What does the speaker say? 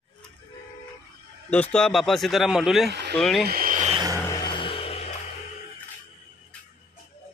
દોસ્તો, આ બાપા સીતારામ મંડુલી તોરણી.